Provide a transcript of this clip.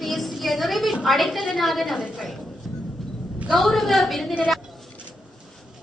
தேசிய நிறைவு அடைக்கலநாதன் அவர்கள் கௌரவ விருந்தினர்.